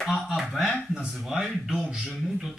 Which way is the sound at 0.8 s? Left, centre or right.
Centre.